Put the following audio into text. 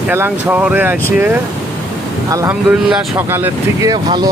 Klang শহরে এসে আলহামদুলিল্লাহ সকালের থেকে ভালো।